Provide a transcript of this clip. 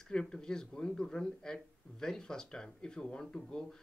Script which is going to run at very first time. If you want to go